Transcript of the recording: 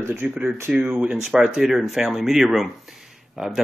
The Jupiter 2 Inspired Theater and Family Media Room. I've done